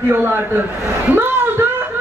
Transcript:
Diyorlardı. Ne oldu?